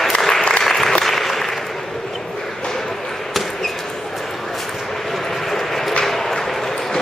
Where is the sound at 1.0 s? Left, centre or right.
Centre.